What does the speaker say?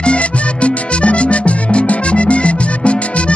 (no speech)